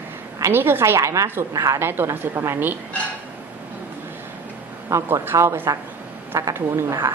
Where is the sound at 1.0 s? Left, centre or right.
Right.